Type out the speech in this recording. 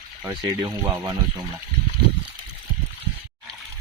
હવે શેરડીઓ હું વાવવાનો છું હમણાં.